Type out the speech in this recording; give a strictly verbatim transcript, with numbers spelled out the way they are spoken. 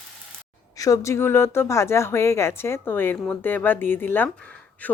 সবজিগুলো তো ভাজা হয়ে গেছে, তো এর মধ্যে এবার দিয়ে দিলাম।